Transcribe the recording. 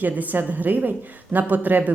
50 гривень на потреби.